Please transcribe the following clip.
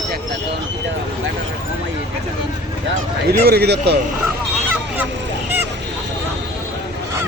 Video করে কি দেখতো?